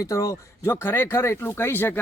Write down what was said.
મિત્રો, જો ખરેખર એટલું કહી શકાય.